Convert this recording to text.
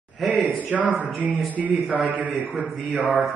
Hey, it's John from Genius TV. Thought I'd give you a quick VR.